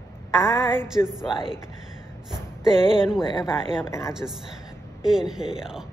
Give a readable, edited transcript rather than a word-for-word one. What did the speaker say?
I just like stand wherever I am and I just inhale.